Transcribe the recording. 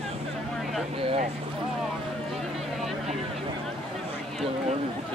Yeah.